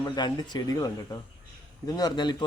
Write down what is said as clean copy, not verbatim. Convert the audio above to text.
നമ്മൾ രണ്ട് ചെടികളുണ്ട് കേട്ടോ. ഇതെന്ന് പറഞ്ഞാൽ ഇപ്പോൾ